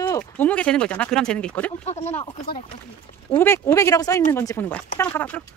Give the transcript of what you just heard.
몸무게 재는 거 있잖아. 그람 재는 게 있거든. 근데 나 그거 될 것 같아. 500, 500이라고 써 있는 건지 보는 거야. 잠깐 가봐, 앞으로.